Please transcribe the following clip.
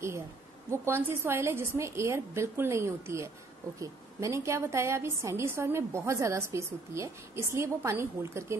air. वो कौन सी soil है जिसमें एयर बिल्कुल नहीं होती है? ओके, मैंने क्या बताया अभी, सैंडी सॉइल में बहुत ज्यादा स्पेस होती है, इसलिए वो पानी होल्ड करके।